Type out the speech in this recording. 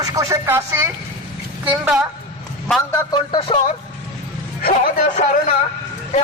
খুসখুসে কাশি কিংবা ভাঙ্গা কণ্ঠস্বর সহজে সারে না।